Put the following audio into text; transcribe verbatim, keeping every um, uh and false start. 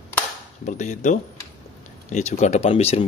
Seperti itu. Ini juga depan mesin.